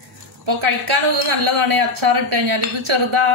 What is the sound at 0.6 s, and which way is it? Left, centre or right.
A woman's voice, right.